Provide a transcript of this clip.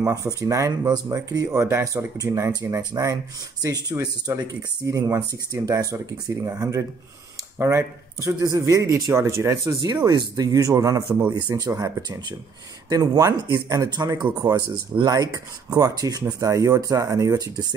159 mils mercury, or diastolic between 90 and 99. Stage 2 is systolic exceeding 160 and diastolic exceeding 100. All right, so there's a varied etiology, right? So 0 is the usual run-of-the-mill essential hypertension. Then 1 is anatomical causes like coarctation of the aorta and aortic dissection.